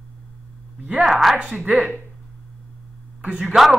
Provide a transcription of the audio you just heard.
Yeah, I actually did. Because you got to